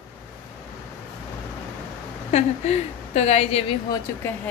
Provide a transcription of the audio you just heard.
तो गाइस ये भी हो चुका है।